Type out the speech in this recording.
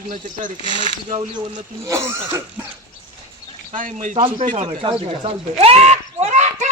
लग्नाचे कार्यक्रम आहे ती गाव लेवलला तुम्ही करून टाका. काय म्हणजे चुकीचं चालतंय दादा, काय? चालतंय चालतंय.